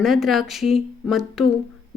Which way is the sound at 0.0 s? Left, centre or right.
Centre.